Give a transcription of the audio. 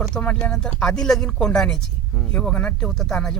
करतो म्हटल्यानंतर आधी लगीन कोंढाण्याची हे वगनाट्य होतं तानाजी.